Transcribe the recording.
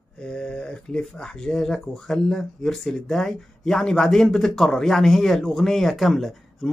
أخلف أحجاجك وخلى يرسل الداعي، يعني بعدين بتتكرر، يعني هي الأغنية كاملة.